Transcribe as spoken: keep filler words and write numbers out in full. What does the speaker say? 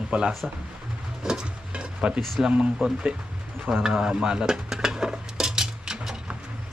Palasa. Patis lang ng konti para malat.